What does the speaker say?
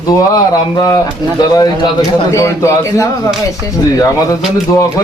দোয়া, আর আমরা যারা এই কাজের সাথে জড়িত আছি, জি, আমাদের জন্য দোয়া।